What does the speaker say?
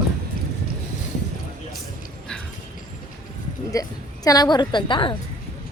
ಚೆನ್ನಾಗಿ ಬರುತ್ತಂತ.